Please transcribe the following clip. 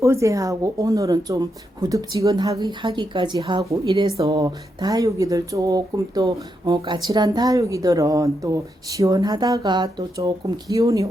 어제하고 오늘은 좀 후덥지근하기까지 하고 이래서 다육이들 조금 또 까칠한 다육이들은 또 시원하다가 또 조금 기온이.